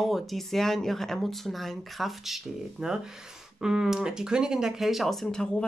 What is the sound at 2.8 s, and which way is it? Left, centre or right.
Speech, centre.